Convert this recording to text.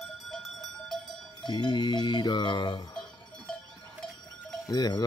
Ira.